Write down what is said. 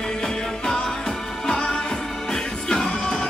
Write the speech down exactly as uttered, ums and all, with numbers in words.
Mine, mine, it's gone.